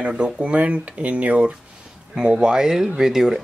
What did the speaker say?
A document in your mobile with your